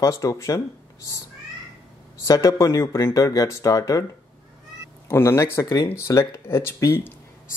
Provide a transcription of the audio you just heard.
First option, set up a new printer, get started. On the next screen, select HP